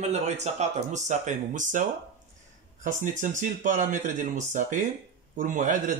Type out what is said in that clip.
الا بغيت تقاطع مستقيم ومستوى، خاصني التمثيل البارامتري ديال المستقيم والمعادله.